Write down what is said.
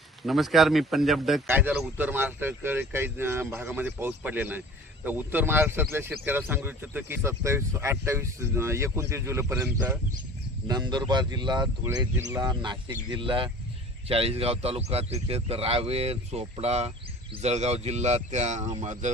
नमस्कार, मी पंजाब डख. काय झालं, उत्तर महाराष्ट्राकडे काही भागामध्ये पाऊस पडलेला नाही. तर उत्तर महाराष्ट्रातल्या शेतकऱ्याला सांगू इच्छितो की 27, 28, 29 जुलैपर्यंत नंदुरबार जिल्हा, धुळे जिल्हा, नाशिक जिल्हा, चाळीसगाव तालुका, त्याच्यात रावेर, चोपडा, जळगाव जिल्हा, त्या.